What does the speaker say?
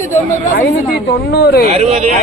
590.